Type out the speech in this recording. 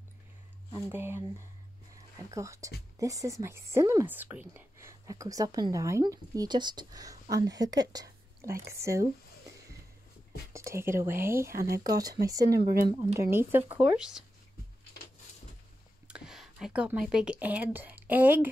And then I've got, this is my cinema screen that goes up and down. You just unhook it like so to take it away. And I've got my cinema room underneath, of course. I've got my big egg.